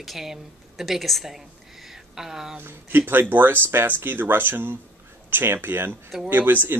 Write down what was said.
Became the biggest thing. He played Boris Spassky, the Russian champion. It was in